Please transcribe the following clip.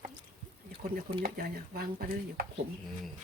อย่าคนอย่าคนเยอะอย่าวางไปเลยอย่าขม